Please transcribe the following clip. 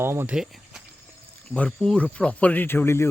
गावामध्ये भरपूर प्रॉपर्टी ठेवलेली.